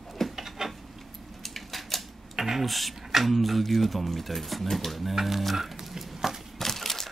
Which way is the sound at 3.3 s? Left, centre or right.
Centre.